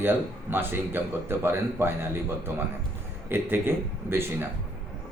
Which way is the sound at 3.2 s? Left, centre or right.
Right.